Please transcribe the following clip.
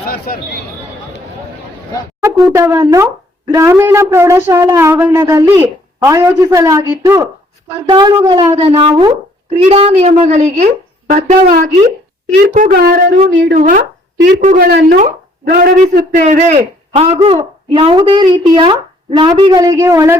ಕೂಟವನ್ನು ಗ್ರಾಮೀಣ ಪ್ರೌಢಶಾಲಾ ಆವರಣದಲ್ಲಿ ಆಯೋಜಿಸಲಾಗಿದ್ದು, ಸ್ಪರ್ಧಾಳುಗಳಾದ ನಾವು ಕ್ರೀಡಾ ನಿಯಮಗಳಿಗೆ ಬದ್ಧವಾಗಿ ತೀರ್ಪುಗಾರರು ನೀಡುವ ತೀರ್ಪುಗಳನ್ನು ಗೌರವಿಸುತ್ತೇವೆ ಹಾಗೂ ಯಾವುದೇ ರೀತಿಯ ಲಾಬಿಗಳಿಗೆ ಒಳ.